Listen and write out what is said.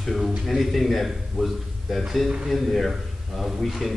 To anything that's in there, we can.